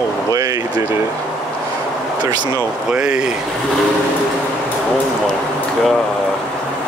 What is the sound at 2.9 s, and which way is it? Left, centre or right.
Speech, centre.